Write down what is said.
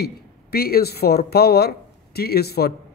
P is for power, T is for